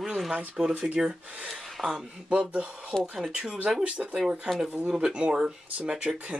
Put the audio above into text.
Really nice Build-A-Figure. Love the whole kind of tubes. I wish that they were kind of a little bit more symmetric.